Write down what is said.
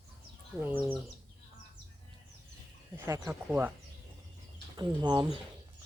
นี่ ใส่ข้าวคั่ว มันหอม